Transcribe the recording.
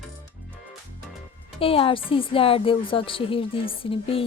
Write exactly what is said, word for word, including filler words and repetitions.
Eğer sizler de Uzak Şehir dizisini beğeniyorsanız